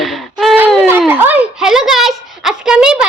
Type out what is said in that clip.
ওই hello guys, আজকে আমি।